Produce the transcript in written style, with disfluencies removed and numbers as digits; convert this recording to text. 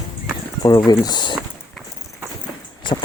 Four wheels. Sa